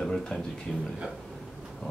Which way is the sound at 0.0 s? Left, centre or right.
Centre.